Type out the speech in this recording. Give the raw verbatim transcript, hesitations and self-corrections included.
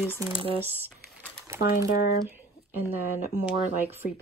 Using this binder, and then more like free